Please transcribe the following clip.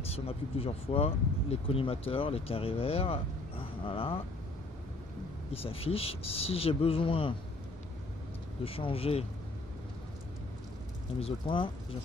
Si on appuie plusieurs fois, les collimateurs, les carrés verts, voilà, ils s'affichent. Si j'ai besoin de changer la mise au point,